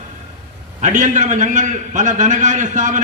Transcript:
അടിയന്തരമായി ഞങ്ങൾ പല ധനകാര്യ സ്ഥാപന.